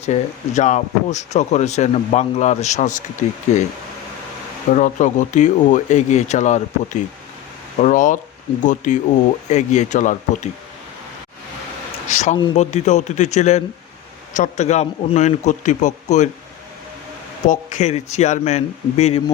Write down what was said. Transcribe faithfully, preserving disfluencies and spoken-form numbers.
যা পুষ্ট করেছেন বাংলার সংস্কৃতিকে। রথ গতি ও এগিয়ে চলার প্রতীক। রথ গতি ও এগিয়ে চলার প্রতীক। সংবর্ধিত অতিথি ছিলেন চট্টগ্রাম উন্নয়ন কর্তৃপক্ষের পক্ষের চেয়ারম্যান বীর।